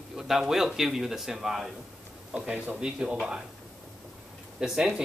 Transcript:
That will give you the same value. Okay, so VQ over I. The same thing.